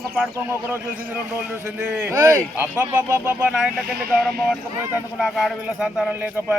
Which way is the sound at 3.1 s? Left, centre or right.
Centre.